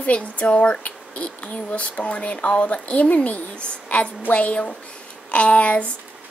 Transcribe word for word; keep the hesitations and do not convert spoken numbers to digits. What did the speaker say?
If it's dark, it, you will spawn in all the enemies as well as.